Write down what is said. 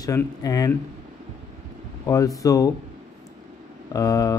And also.